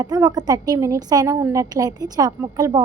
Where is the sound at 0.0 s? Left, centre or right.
Centre.